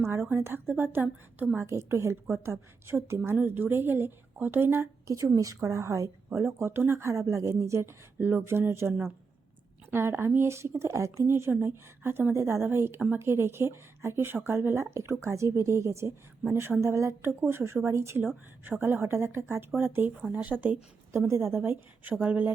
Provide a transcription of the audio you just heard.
মার ওখানে থাকতে পারতাম তো মাকে একটু হেল্প করতাম। সত্যি মানুষ দূরে গেলে কতই না কিছু মিস করা হয় বলো, কত না খারাপ লাগে নিজের লোকজনের জন্য। আর আমি এসেছি কিন্তু একদিনের জন্যই। আর তোমাদের দাদাভাই আমাকে রেখে আর কি সকালবেলা একটু কাজে বেরিয়ে গেছে, মানে সন্ধ্যাবেলাটুকু শ্বশুরবাড়ি ছিল, সকালে হঠাৎ একটা কাজ পড়াতেই ফোন আসাতেই তোমাদের দাদাভাই সকালবেলা।